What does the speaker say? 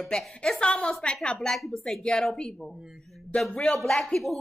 Bad. It's almost like how black people say ghetto people. Mm-hmm. The real black people who